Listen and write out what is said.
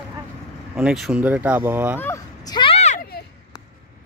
অনেক সুন্দর একটা আবহাওয়া।